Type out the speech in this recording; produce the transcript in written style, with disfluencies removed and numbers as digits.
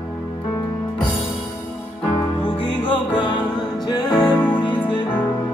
Ubugingo bwanjye burinzwe.